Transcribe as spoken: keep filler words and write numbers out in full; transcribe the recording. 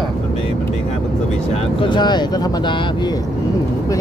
มันมีมันมีค่า service charge ก็ใช่ก็ธรรมดาพี่อื้อหือเป็น